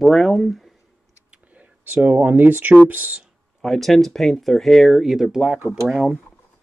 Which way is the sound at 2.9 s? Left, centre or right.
Right.